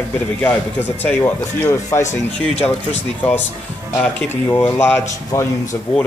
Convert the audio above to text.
A bit of a go, because I tell you what, if you're facing huge electricity costs, keeping your large volumes of water